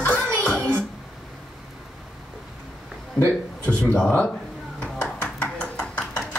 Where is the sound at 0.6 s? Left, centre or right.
Right.